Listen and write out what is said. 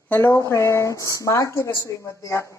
Hello friends, माँ की रसोईमध्ये आपले.